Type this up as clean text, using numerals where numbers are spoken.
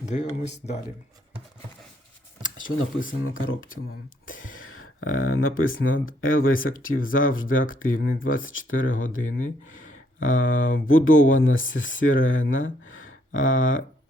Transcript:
Дивимось далі. Що написано на коробці? Написано: Always Active, завжди активний, 24 години. Вбудована сирена.